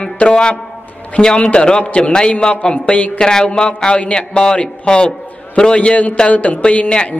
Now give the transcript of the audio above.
ទ្រព្យ ខ្ញុំទៅរកចំណីមកអំពីក្រៅមកឲ្យអ្នកបរិភោគ ព្រោះយើងទៅទាំងពីរអ្នក។